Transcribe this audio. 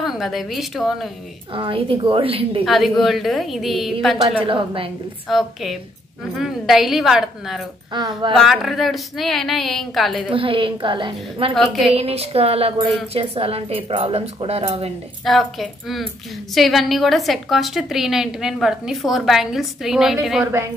కదా ఇవి స్టోన్ ఇవి. ఇది గోల్డ్ అండి. అది గోల్డ్, ఇది పంచలోహం bangles. Okay, daily వాడుతున్నారు. వాటర్ తడుస్తున్నాయి అయినా ఏం కాలేదు. ఏం కాలేండి. మనకి గ్రీనిష్ గా అలా కూడా ఇచ్చేసి అలాంటి ప్రాబ్లమ్స్ కూడా రావండి. ఓకే, సో ఇవన్నీ కూడా సెట్ కాస్ట్ 399 పడుతుంది. 4 bangles 399. 4.